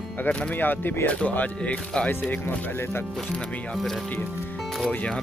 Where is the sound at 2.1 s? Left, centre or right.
Left.